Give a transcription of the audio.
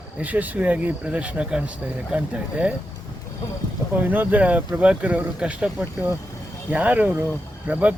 ಯಶಸ್ವಿಯಾಗಿ ಪ್ರದರ್ಶನ ಕಾಣ್ತಾ ಇದೆ. ಪಾಪ ವಿನೋದ್ ಪ್ರಭಾಕರ್ ಅವರು ಕಷ್ಟಪಟ್ಟು, ಯಾರವರು ಪ್ರಭಾಕರ್.